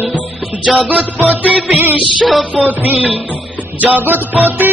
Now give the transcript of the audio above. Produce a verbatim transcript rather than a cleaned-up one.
জগৎপতি Biswapati, জগৎপতি।